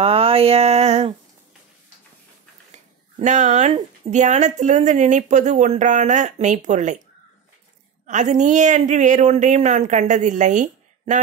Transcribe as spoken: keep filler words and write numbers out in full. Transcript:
நான் தியானத்திலிருந்து நினைப்பது ஒன்றான மெய்ப்பொருளை, அது நீயே அன்றி வேறு ஒன்றையும் நான் கண்டதில்லை. நான்.